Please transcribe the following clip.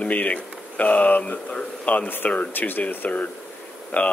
The meeting. On the 3rd, Tuesday the 3rd.